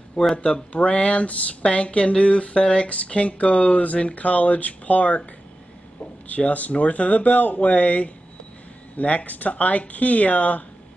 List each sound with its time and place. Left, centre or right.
0.4 s speech: left
6.2 s speech: left